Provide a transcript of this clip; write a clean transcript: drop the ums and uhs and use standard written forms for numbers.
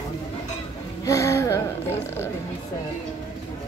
Facebook and he said,